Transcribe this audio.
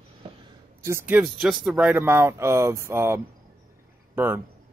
Just gives just the right amount of burn.